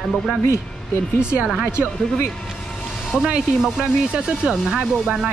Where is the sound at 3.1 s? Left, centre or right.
Centre.